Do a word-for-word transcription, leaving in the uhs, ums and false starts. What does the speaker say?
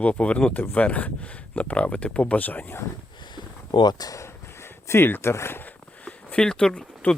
Або повернути вверх, направити по бажанню. От. Фільтр. Фільтр тут.